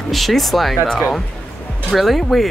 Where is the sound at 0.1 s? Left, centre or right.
Centre.